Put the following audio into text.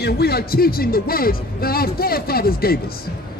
And we are teaching the words that our forefathers gave us.